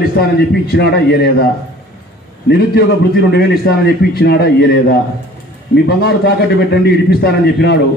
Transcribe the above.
ఇస్తానని చెప్పి ఇచ్చినాడా, ఇయ్యలేదా? నిరుద్యోగ భృతి 2000 ఇస్తానని చెప్పి ఇచ్చినాడా, ఇయ్యలేదా? మీ బంగారు తాకట్టు పెట్టండి ఇడిపిస్తానని చెప్పినాడు.